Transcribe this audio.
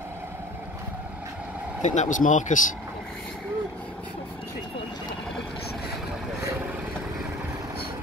I think that was Marcus.